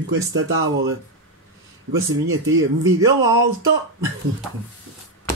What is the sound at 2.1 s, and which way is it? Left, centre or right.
Speech, right.